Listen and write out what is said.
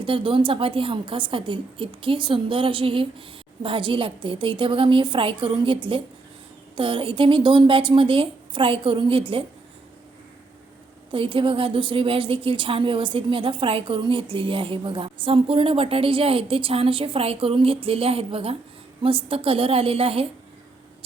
तर 2 चपाती हमखास खातील, इतकी सुंदर अशी ही भाजी लागते. तर इथे बघा मी फ्राय करून घेतले. तर इथे मी 2 बॅचमध्ये फ्राय करून घेतले. तर इथे बघा दुसरी बॅच देखील छान व्यवस्थित मी आता फ्राय करून घेतलेली आहे. बघा संपूर्ण बटाटे जे आहेत ते छान असे फ्राय करून घेतलेले आहेत. बघा मस्त कलर आलेला आहे.